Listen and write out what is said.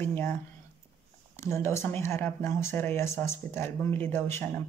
Niya, doon daw sa may harap ng Jose Reyes Hospital, bumili daw siya ng